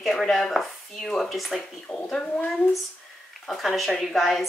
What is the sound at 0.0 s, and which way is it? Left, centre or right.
Speech, centre.